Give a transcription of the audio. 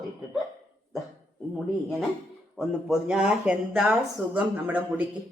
ഇട്ടിട്ട് മുടി ഇങ്ങനെ ഒന്ന് പൊതിഞ്ഞാ എന്താ സുഖം നമ്മുടെ മുടിക്ക്.